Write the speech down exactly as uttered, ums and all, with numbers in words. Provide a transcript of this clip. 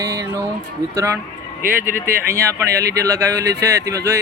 નું વિતરણ. એ જ રીતે અહીંયા પણ એલઈડી લગાવેલી છે, તમે જોઈ.